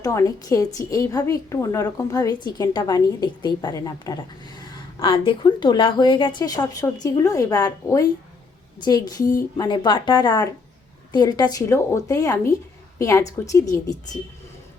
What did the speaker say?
তো অনেক খেয়েছি, এইভাবে একটু অন্যরকমভাবে চিকেনটা বানিয়ে দেখতেই পারেন আপনারা। আর দেখুন তোলা হয়ে গেছে সব সবজিগুলো। এবার ওই যে ঘি মানে বাটার আর তেলটা ছিল ওতেই আমি পেঁয়াজ কুচি দিয়ে দিচ্ছি।